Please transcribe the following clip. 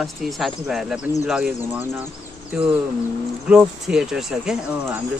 अस्ति साथीभाइहरूलाई पनि लगेँ घुमाउन। त्यो ग्लोब थिएटर छ क्या हाम्रो।